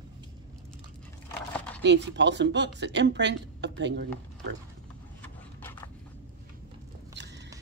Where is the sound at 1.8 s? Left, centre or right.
Right.